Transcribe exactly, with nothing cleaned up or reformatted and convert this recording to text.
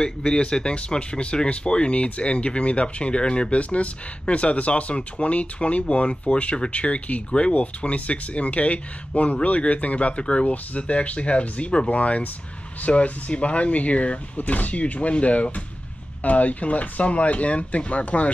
Quick video say thanks so much for considering us for your needs and giving me the opportunity to earn your business. We're inside this awesome twenty twenty-one Forest River Cherokee Grey Wolf twenty-six M K. One really great thing about the Grey Wolves is that they actually have zebra blinds. So as you see behind me here with this huge window, uh, you can let some light in. I think my recliner's